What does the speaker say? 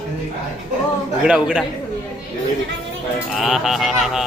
उघडा उघडा. हा हा हा हा.